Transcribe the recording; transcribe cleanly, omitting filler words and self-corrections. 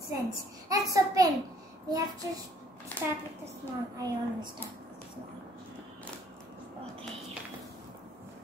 Sense. Let's open. We have to start with the small. I always start with small. Okay.